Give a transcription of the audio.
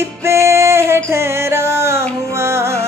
पे है ठहरा हुआ।